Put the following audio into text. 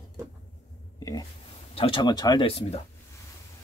예, 장착은 잘 되어 있습니다.